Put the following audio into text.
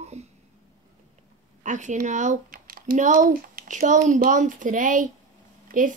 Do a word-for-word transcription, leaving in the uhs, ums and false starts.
Actually, no. No chone bombs today. This.